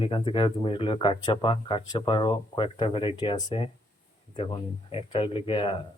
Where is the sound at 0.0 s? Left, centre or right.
Centre.